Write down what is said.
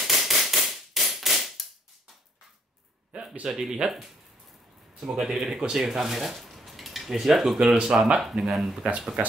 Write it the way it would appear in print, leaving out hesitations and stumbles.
Ya, bisa dilihat. Semoga tidak ricochet ke kamera. Bisa lihat Google selamat dengan bekas-bekas.